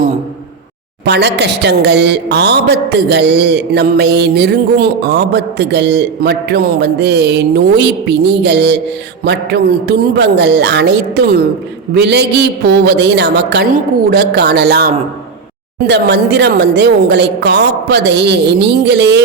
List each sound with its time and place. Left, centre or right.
1.0 s speech: right